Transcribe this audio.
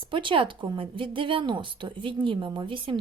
Спочатку ми від 90 віднімемо.